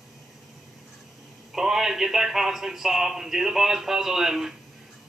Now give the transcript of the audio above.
Go ahead, get that constant solved and do the bonus puzzle and.